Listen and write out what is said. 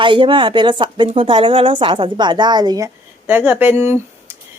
ยใช่ไหมเป็นรักษาเป็นคนไทยแล้วก็รักษา30 บาทได้อะไรเงี้ย แต่เกิดเป็น